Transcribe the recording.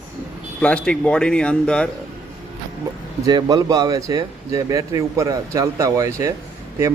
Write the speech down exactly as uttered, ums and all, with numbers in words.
Plastic બોડીની અંદર જે bulb આવે છે, જે બેટરી ઉપર ચાલતા હોય છે, તે.